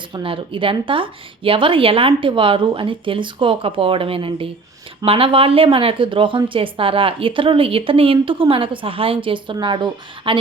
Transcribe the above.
చేసుకున్నారు. ఇదంతా ఎవరు ఎలాంటి వారు అని తెలుసుకోకపోవడమేనండి. మన వాళ్ళే మనకు ద్రోహం చేస్తారా, ఇతరులు ఇతను ఎందుకు మనకు సహాయం చేస్తున్నాడు అని.